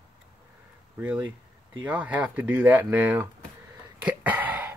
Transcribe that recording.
Really? Do y'all have to do that now?